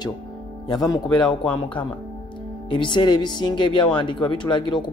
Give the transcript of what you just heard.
Yava mu kubeerawo kwa Mukama. Ebiseera ebisinga ebyawandiikibwa bitulagira.